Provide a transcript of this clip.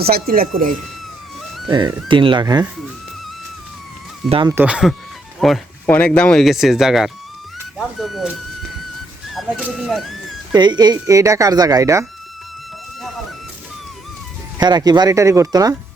3 লাখ করে। 3 লাখ। হ্যাঁ, দাম তো অনেক দাম হয়ে গেছে জায়গার। এইটা কার জায়গা এটা? হ্যাঁ, কি বাড়ি টাড়ি করতো না?